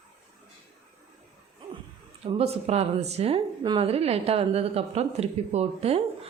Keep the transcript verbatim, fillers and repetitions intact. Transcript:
ரொம்ப சூப்பராக இருந்துச்சு. இந்த மாதிரி லைட்டாக வெந்ததுக்கப்புறம் திருப்பி போட்டு.